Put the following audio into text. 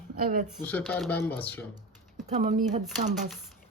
Evet. Bu sefer ben basacağım. Tamam, iyi, hadi sen bas.